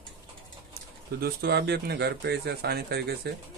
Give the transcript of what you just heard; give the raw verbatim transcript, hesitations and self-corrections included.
तो दोस्तों आप भी अपने घर पे इसे आसानी तरीके से।